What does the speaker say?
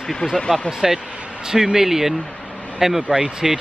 Because, like I said, 2 million emigrated.